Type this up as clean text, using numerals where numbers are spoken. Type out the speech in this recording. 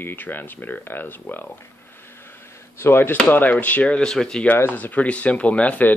transmitter as well. So I just thought I would share this with you guys. It's a pretty simple method.